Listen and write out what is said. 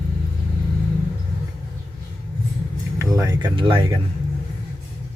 ไล่กันไล่กัน